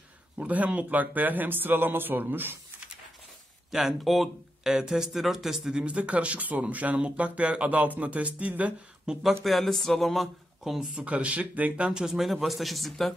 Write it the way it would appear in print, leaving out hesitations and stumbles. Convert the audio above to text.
Burada hem mutlak değer hem sıralama sormuş. Yani o testte 4 test dediğimizde karışık sormuş. Yani mutlak değer adı altında test değil de mutlak değerli sıralama konusu karışık. Denklem çözmeyle basit eşitsizlikler.